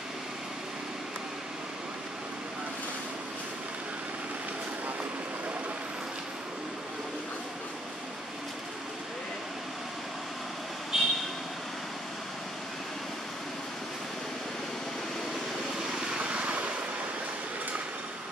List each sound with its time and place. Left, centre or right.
10.9 s vehicle: centre
15.9 s vehicle: right